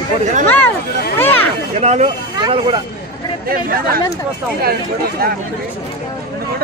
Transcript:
జనాలు కూడా.